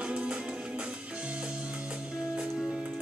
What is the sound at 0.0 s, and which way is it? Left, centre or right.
Music, centre.